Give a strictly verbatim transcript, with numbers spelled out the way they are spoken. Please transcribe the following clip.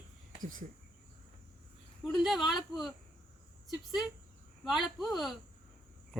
Chips. முடிஞ்சால் வாழைப்பூ chips, வாழைப்பூ.